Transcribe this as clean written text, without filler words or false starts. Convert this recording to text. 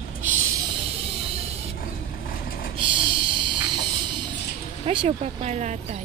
Ay, siya papalata.